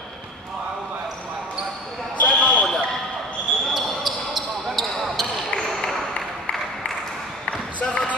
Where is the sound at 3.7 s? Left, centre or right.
Centre.